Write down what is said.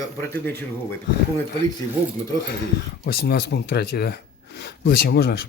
Оперативний черговий, підполковник поліції Вовк Дмитро Сергійович. 18 пункт 3, да. Ближче можна, щоб